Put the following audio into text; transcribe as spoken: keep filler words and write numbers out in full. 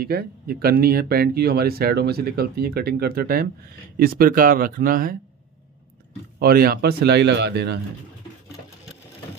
ठीक है, ये कन्नी है पैंट की जो हमारी साइडों में से निकलती है कटिंग करते टाइम। इस प्रकार रखना है और यहाँ पर सिलाई लगा देना है।